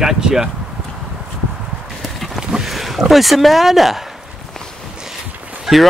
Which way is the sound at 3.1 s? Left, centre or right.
Centre.